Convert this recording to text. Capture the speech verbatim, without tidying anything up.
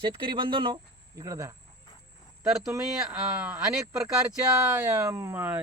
शेतकरी बंधूंनो, इकडं धरा. तर तुम्ही अं, अनेक प्रकारच्या अं,